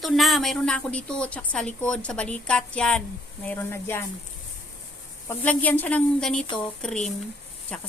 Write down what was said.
Na, mayroon na ako dito, tsaka sa likod, sa balikat, yan. Mayroon na dyan. Paglagyan siya ng ganito, cream, tsaka